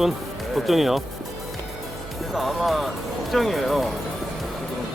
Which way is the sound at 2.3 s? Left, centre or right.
Centre.